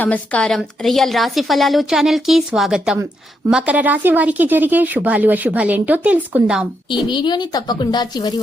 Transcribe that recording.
నమస్కారం. రియల్ రాశి ఫలాలు ఛానల్ కి స్వాగతం. మకర రాశి వారికి జరిగే శుభాలు అశుభాలేంటో తెలుసుకుందాం. ఈ వీడియోని తప్పకుండా చివరి